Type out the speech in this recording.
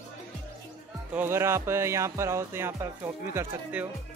तो अगर आप यहाँ पर आओ तो यहाँ पर आप शॉपिंग कर सकते हो।